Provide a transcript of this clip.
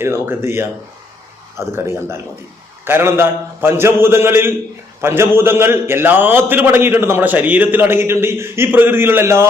ഇനി നമുക്ക് എന്ത് ചെയ്യാം? അത് കണി കണ്ടാൽ മതി. കാരണം എന്താ? പഞ്ചഭൂതങ്ങൾ എല്ലാത്തിലും അടങ്ങിയിട്ടുണ്ട്. നമ്മുടെ ശരീരത്തിൽ അടങ്ങിയിട്ടുണ്ട്, ഈ പ്രകൃതിയിലുള്ള എല്ലാ